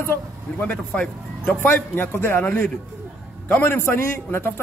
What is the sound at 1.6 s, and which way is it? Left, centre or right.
A man's voice, left.